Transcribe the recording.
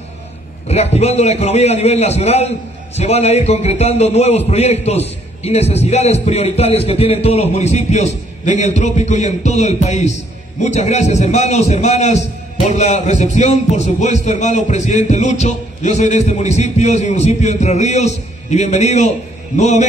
Reactivando la economía a nivel nacional, se van a ir concretando nuevos proyectos y necesidades prioritarias que tienen todos los municipios en el trópico y en todo el país. Muchas gracias, hermanos, hermanas, por la recepción. Por supuesto, hermano presidente Lucho, yo soy de este municipio, es mi municipio de Entre Ríos, y bienvenido nuevamente.